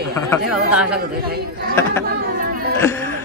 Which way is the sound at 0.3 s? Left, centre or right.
Centre.